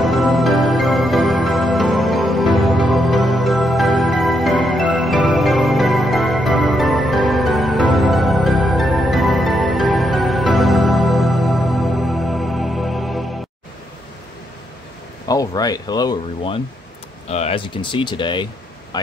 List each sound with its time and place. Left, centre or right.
0.0 s music: centre
15.2 s speech: centre